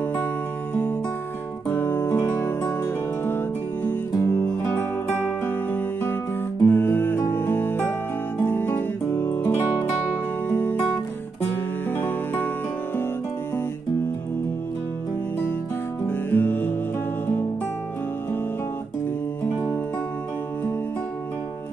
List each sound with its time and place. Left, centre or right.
1.7 s music: left
8.5 s guitar: left
10.5 s music: left
11.9 s music: left
16.1 s music: left